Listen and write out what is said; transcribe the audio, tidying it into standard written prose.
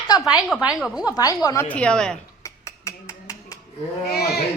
તો ભાંગો ભાંગો ભૂંગો ભાંગો નથી હવે. એમાં થઈ.